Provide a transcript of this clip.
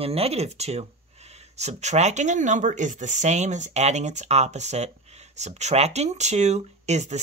A negative 2. Subtracting a number is the same as adding its opposite. Subtracting 2 is the